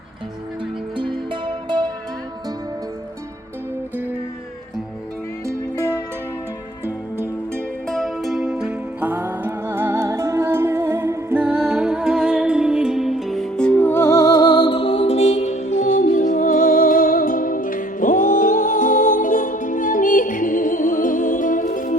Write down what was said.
바람에 날리는 저 공이 보면 동그라미.